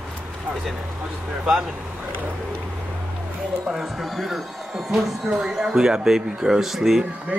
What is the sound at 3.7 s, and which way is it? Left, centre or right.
Speech, centre.